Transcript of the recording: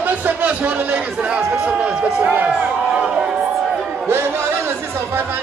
Make some noise for all the ladies in the house. Make some noise. Make some noise. Well, let's see some fine, fine.